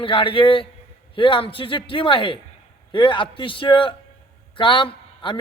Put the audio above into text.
गाडगे हे आमची जी टीम आहे, हे अतिशय काम आम्ही.